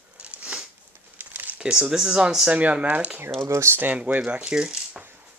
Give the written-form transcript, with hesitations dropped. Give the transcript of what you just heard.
Okay, so this is on semi-automatic. Here, I'll go stand way back here.